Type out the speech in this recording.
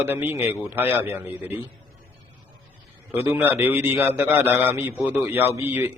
သမီးငယ်ကို ထားရပြန်လေသတည်း။ ထိုသုမနဒေဝီသည်ကား သကဒါဂါမိဖိုသို့ ရောက်ပြီး၍